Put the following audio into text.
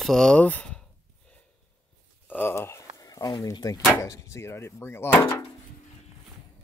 Of I don't even think you guys can see it. I didn't bring it light.